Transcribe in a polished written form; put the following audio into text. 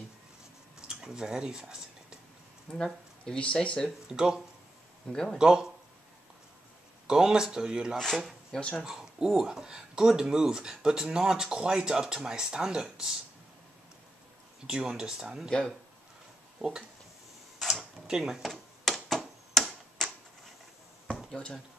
Very fascinating. Okay. If you say so. Go. I'm going. Go. Go, Mr. Ulatte. Your turn. Ooh, good move, but not quite up to my standards. Do you understand? Go. Okay. King mate. Your turn.